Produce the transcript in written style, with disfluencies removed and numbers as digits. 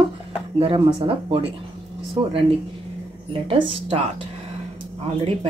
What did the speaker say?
గరం మసాలా పొడి. సో రండి, let us start. Already.